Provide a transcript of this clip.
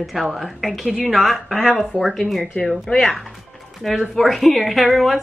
Nutella. I kid you not, I have a fork in here too. Oh yeah, there's a fork in here. Every once